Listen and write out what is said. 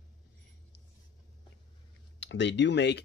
They do make